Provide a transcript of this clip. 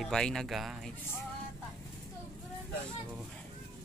Bye na guys. So,